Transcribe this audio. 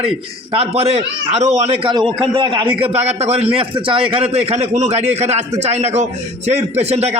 তারপরে আরও অনেক গাড়ি ওখান থেকে গাড়িকে ব্যাগারটা করে নিয়ে আসতে চায় এখানে, তো এখানে কোনো গাড়ি এখানে আসতে চায় না গো। সেই পেশেন্টটাকে।